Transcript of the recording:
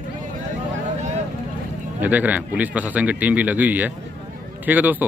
ये देख रहे हैं पुलिस प्रशासन की टीम भी लगी हुई है। ठीक है दोस्तों।